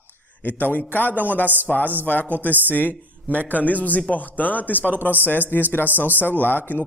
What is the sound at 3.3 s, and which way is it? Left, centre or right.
Speech, right.